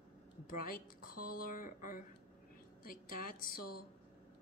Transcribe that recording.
bright color or like that. So.